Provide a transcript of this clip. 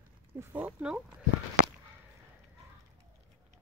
You full? No?